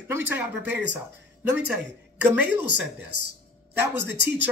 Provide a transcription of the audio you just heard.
Let me tell you how to prepare yourself. Let me tell you, Gamaliel said this. That was the teacher.